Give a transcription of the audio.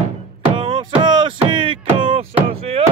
Kom op Sosie, kom op Sosie.